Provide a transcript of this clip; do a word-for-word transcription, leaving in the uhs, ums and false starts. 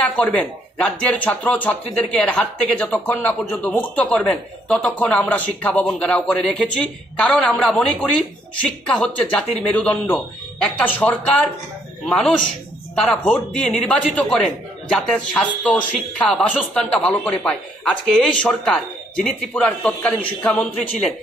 করবেন, রাজ্যের ছাত্র ছাত্রীদেরকে এর হাত থেকে যতক্ষণ না পর্যন্ত মুক্ত করবেন ততক্ষণ আমরা শিক্ষা ভবন ঘেরাও করে রেখেছি। কারণ আমরা মনে করি শিক্ষা হচ্ছে জাতির মেরুদণ্ড। একটা সরকার, মানুষ তারা ভোট দিয়ে নির্বাচিত করেন যাতে স্বাস্থ্য, শিক্ষা, বাসস্থানটা ভালো করে পায়। আজকে এই সরকার, যিনি ত্রিপুরার তৎকালীন শিক্ষামন্ত্রী ছিলেন।